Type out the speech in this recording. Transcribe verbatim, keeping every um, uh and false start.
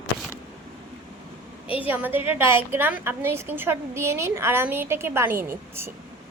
এই যে আমাদের এটা ডায়াগ্রাম, আপনার স্ক্রিনশট দিয়ে নিন আর আমি এটাকে বানিয়ে নিচ্ছি।